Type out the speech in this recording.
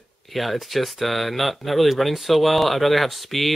Yeah, it's just not really running so well. I'd rather have speed.